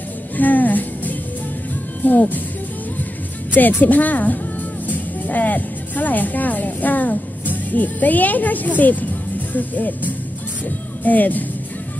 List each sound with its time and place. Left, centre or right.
0.4 s speech: left
3.5 s speech: left